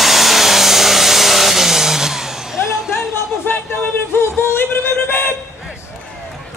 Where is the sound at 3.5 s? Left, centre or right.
Left.